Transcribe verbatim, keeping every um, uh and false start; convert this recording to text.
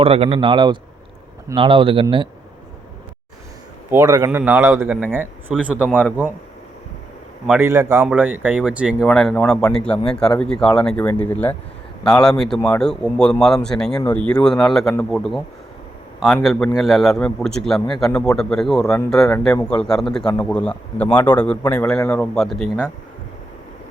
போடுற கன்று நாலாவது நாலாவது கன்று போடுற கன்று நாலாவது கன்றுங்க. சுழி சுத்தமாக இருக்கும். மடியில் காம்பில் கை வச்சு எங்கே வேணால் என்ன வேணால் பண்ணிக்கலாமுங்க. கறவைக்கு காலணைக்க வேண்டியதில்லை. நாலாம் ஈத்து மாடு, ஒம்பது மாதம் சினைங்க. இன்னொரு இருபது நாளில் கன்று போட்டுக்கும். ஆண்கள் பெண்கள் எல்லாருமே பிடிச்சிக்கலாமுங்க. கன்று போட்ட பிறகு ஒரு ரெண்டரை ரெண்டே முக்கால் கறந்துட்டு கன்று கொடுக்கலாம். இந்த மாட்டோட விற்பனை விலை நிலவரம் பார்த்துட்டிங்கன்னா.